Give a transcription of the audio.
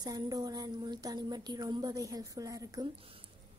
சாண்டோல் and Multani மட்டி ரொம்பவே ஹெல்ப்ஃபுல்லாக இருக்கும்.